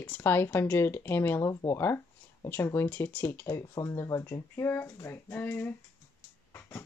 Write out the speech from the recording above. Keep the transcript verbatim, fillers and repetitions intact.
It's five hundred milliliters of water, which I'm going to take out from the Virgin Pure right now.